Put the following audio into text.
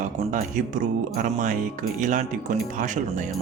కాకుండా Hebrew, Aramaic ఇలాంటి కొన్ని భాషలు ఉన్నాయి.